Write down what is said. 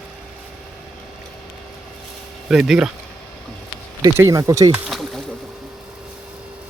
రే దిగురా. అంటే చెయ్యి, నాకు చెయ్యి.